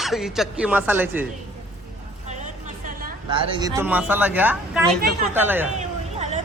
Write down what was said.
ही चक्की मसाल्याची. हळद मसाला. डायरेक्ट इथून मसाला घ्या, नाही तर कुटाला या. हळद.